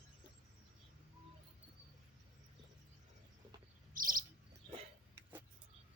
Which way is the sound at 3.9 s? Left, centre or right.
Right.